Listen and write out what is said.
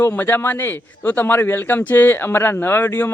મજામાં ને? તો તમારું welcome છે અમારા નવા વિડીયોમાં.